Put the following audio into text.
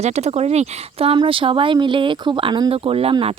বাজারটা তো করে নিই। তো আমরা সবাই মিলে খুব আনন্দ করলাম, নাচ।